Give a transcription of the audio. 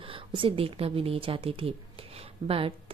उसे देखना भी नहीं चाहती थी। बट।